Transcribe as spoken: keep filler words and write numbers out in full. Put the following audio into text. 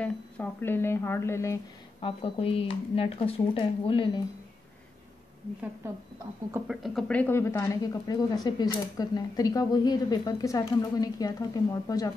Soft ले लें, hard ले लें, आपका कोई नेट का सूट है वो ले लें। इनफैक्ट अब आपको कपड़े कपड़े को भी बताना है कि कपड़े को कैसे प्रिजर्व करना है। तरीका वही है जो पेपर के साथ हम लोगों ने किया था कि मॉड पॉज आप।